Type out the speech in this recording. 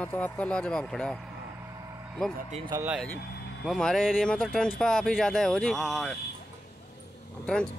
तो आपका लाजवाब खड़ा। 3 साल है जी। वो हमारे एरिया में तो ट्रंच पर आप ही ज़्यादा है हो जी। हाँ। ट्रंच।